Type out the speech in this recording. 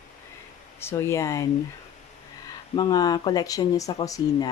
So, yan. Mga collection niya sa kusina.